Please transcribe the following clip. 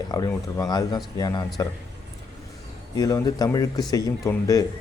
அப்படின்னு கொடுத்துருப்பாங்க. அதுதான் சரியான ஆன்சர். இதில் வந்து தமிழுக்கு செய்யும் தொண்டு.